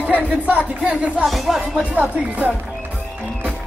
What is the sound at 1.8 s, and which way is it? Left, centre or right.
Speech, right.